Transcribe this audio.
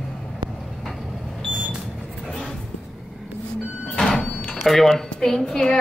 Have a good one. Thank you.